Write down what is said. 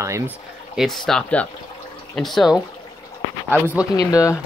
Times it's stopped up. And so I was looking into